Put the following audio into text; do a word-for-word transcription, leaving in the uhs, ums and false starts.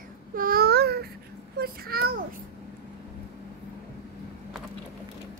Mama, whose house?